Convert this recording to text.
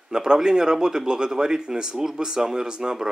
Направления работы благотворительной службы самые разнообразные.